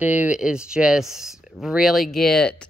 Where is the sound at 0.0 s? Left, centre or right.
Centre.